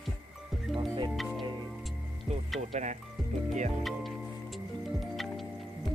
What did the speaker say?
พอเสร็จไอ้ ตูดไปนะตูดเกียร์